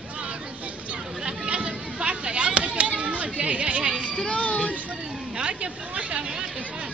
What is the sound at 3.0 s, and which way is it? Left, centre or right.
Chatter, right.